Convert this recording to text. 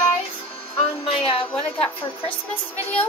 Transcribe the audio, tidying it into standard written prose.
Guys, on my what I got for Christmas video.